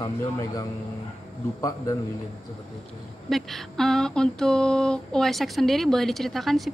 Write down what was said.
Sambil megang dupa dan lilin seperti itu. Baik, untuk Waisak sendiri boleh diceritakan sih.